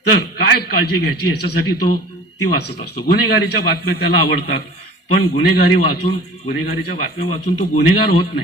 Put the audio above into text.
तर काय काळजी घ्यायची याच्यासाठी तो ती वाचत असतो. गुन्हेगारीच्या बातम्या त्याला आवडतात, पण गुन्हेगारीच्या बातम्या वाचून तो गुन्हेगार होत नाही.